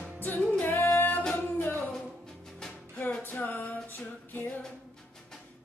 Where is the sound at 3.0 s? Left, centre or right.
Left.